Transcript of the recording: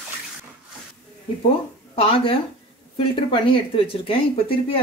இப்போது பாகை ஃபில்ட்ரு பண்ணி எடுத்து வச்சுருக்கேன். இப்போ திருப்பி